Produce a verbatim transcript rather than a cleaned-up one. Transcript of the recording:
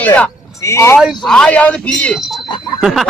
ஆயாவது B.